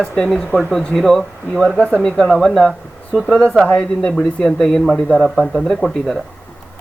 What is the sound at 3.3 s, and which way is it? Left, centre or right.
Speech, centre.